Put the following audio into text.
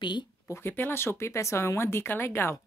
Porque pela Shopee, pessoal, é uma dica legal.